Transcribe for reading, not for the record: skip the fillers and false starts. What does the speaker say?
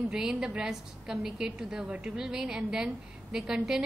Drain the breast, communicate to the vertebral vein, and then they continue.